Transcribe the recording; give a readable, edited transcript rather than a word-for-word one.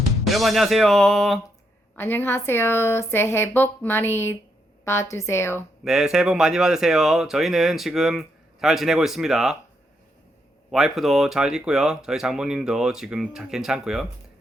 여러분 안녕하세요. 안녕하세요. 새해 복 많이 받으세요. 네, 새해 복 많이 받으세요. 저희는 지금 잘 지내고 있습니다. 와이프도 잘 있고요. 저희 장모님도 지금 다 괜찮고요.